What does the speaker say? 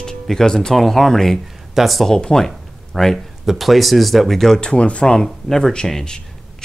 Because in tonal harmony, that's the whole point, right? The places that we go to and from never change.